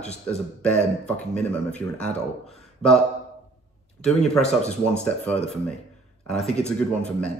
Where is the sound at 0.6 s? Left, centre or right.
Centre.